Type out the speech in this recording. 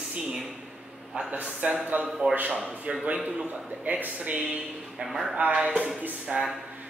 Seen at the central portion. If you're going to look at the X-ray, MRI, CT scan,